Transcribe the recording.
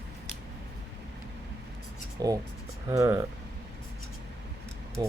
6 5 6